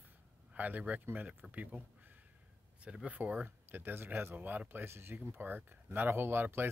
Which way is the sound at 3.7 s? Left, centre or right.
Right.